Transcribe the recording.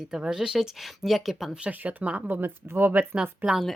Towarzyszyć, jakie Pan Wszechświat ma wobec nas plany.